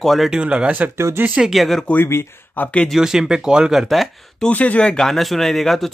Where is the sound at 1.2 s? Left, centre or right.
Right.